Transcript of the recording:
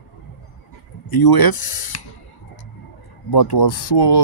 US, but was sold